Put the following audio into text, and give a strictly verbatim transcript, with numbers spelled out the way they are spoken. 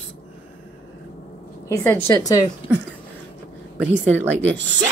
He said shit too. But he said it like this. Shit!